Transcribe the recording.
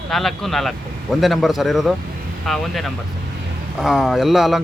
44. ಒಂದೇ number sir ಇರೋದು? ಹಾಂ, ಒಂದೇ ನಂಬರ್ ಸರ್. ಎಲ್ಲ.